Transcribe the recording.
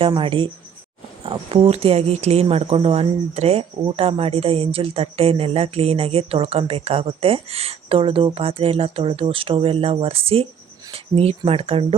ಮಾಡಿ ಪೂರ್ತಿಯಾಗಿ ಕ್ಲೀನ್ ಮಾಡಿಕೊಂಡು, ಅಂದರೆ ಊಟ ಮಾಡಿದ ಎಂಜಲು ತಟ್ಟೆನೆಲ್ಲ ಕ್ಲೀನಾಗಿ ತೊಳ್ಕೊಬೇಕಾಗುತ್ತೆ. ತೊಳೆದು, ಪಾತ್ರೆ ಎಲ್ಲ ತೊಳೆದು, ಸ್ಟೌವೆಲ್ಲ ಒರೆಸಿ ನೀಟ್ ಮಾಡ್ಕೊಂಡು.